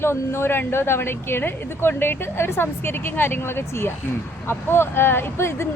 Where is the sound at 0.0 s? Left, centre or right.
Left.